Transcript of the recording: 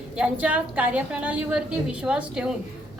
यांच्या कार्यप्रणालीवरती विश्वास ठेवून.